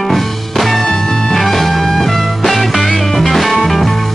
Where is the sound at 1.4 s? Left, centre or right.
Centre.